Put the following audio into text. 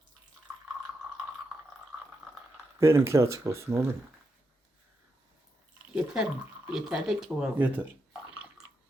Benimki açık olsun, olur mu? Yeter mi? Yeter de ki ona. Yeter.